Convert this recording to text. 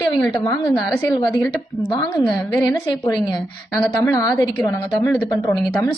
அவங்கள்ட்ட வாங்குங்க, அரசியல்வாதிகள்கிட்ட வாங்குங்க. வேற என்ன செய்ய போறீங்க? நாங்கள் தமிழை ஆதரிக்கிறோம், நாங்கள் தமிழ் இது பண்றோம், நீங்கள் தமிழ்.